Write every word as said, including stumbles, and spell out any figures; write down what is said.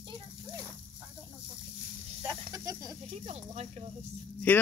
Gator, come here. I don't know if okay. He don't like us. He